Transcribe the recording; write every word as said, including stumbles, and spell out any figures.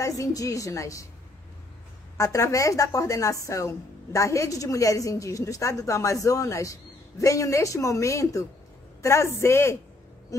Das indígenas. Através da coordenação da Rede de Mulheres Indígenas do Estado do Amazonas, venho neste momento trazer.